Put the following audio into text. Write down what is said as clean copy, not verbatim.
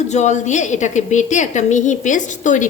জল দিয়ে এটাকে বেটে একটা মিহি পেস্ট তৈরি।